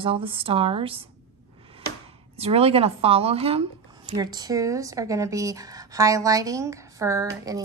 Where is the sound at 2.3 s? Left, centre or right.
Right.